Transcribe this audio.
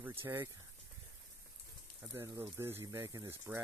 Or take. I've been a little busy making this